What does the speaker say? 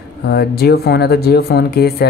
जियो phone है तो जियो phone के।